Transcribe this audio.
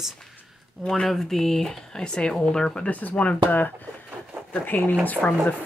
One of the, I say older, but this is one of the paintings from the